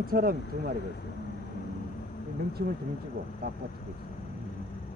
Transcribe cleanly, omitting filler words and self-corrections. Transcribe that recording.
처럼 두 마리가 있어요. 능침을 등지고 딱 버티고 있어요.